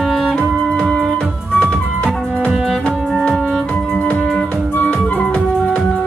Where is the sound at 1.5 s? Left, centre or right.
Left.